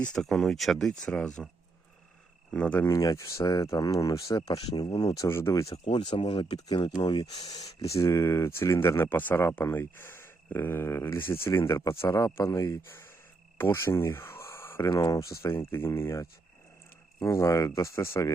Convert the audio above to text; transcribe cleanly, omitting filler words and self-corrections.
Так воно і чадить сразу. Надо міняти все там, ну не все, поршневу. Ну, це вже дивиться, кольца можна підкинути нові, якщо циліндр не поцарапаний. Якщо циліндр поцарапаний, поршень в хреновому состоянии, тоді міняти. Ну, не знаю, дасте совет.